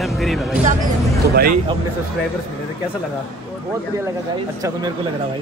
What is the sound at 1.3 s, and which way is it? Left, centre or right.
Speech, right.